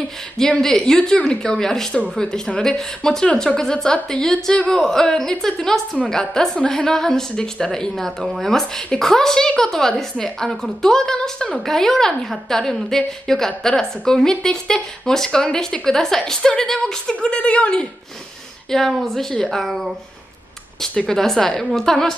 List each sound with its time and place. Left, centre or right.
0.6 s a woman's voice: centre
18.7 s a woman's voice: centre
19.6 s speech: centre
20.9 s a woman's voice: centre